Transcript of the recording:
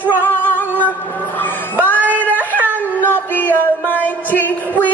Strong by the hand of the Almighty. We